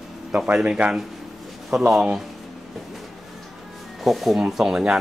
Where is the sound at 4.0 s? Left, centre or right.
Centre.